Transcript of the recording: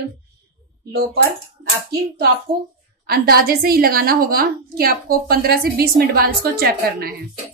लो पर आपकी, तो आपको अंदाजे से ही लगाना होगा कि आपको 15 से 20 मिनट बाद इसको चेक करना है।